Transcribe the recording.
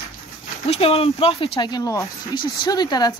وۄنۍ چھُ مےٚ وَنُن پرٛافِٹ چھا کِنہٕ لاس چھُ؟ یہِ چھُ سیوٚدُے تَران۔